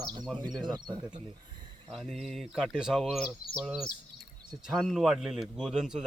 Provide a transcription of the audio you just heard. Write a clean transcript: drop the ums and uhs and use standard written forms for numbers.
तुम्हाला दिले जातात त्यातले. आणि काटेसावर, पळस असे छान वाढलेले आहेत. गोदनचं.